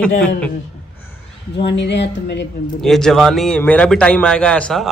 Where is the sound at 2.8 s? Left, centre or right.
Centre.